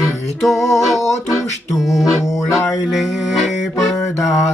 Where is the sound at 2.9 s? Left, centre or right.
Centre.